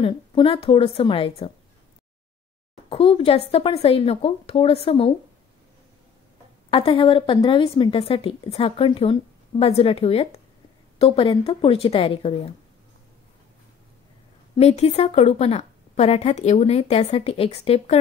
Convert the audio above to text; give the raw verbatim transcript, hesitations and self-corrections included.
पुन्हा थोडंसं मळायचं. खूप जास्त पण सैल नको, थोडंसं मऊ. आता ह्यावर पंधरा वीस मिनिटांसाठी झाकण ठेवून बाजूला ठेवूयात. तोपर्यंत पुढची तयारी करूया. मेथीचा कडूपणा पराठ्यात येऊ नये त्यासाठी एक स्टेप.